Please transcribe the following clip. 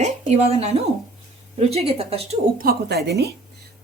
ಇವಾಗ ನಾನು ರುಚಿಗೆ ತಕ್ಕಷ್ಟು ಉಪ್ಪು ಹಾಕೋತಾ ಇದ್ದೀನಿ.